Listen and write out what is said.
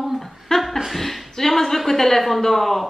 Zuzia ma zwykły telefon do